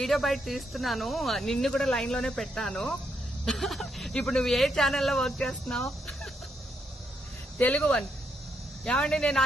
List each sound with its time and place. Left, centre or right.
0.0 s speech: centre
7.6 s speech: left